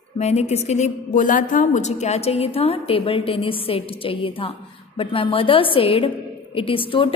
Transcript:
मैंने किसके लिए बोला था? मुझे क्या चाहिए था? Table tennis set चाहिए था। But my mother said it is totally.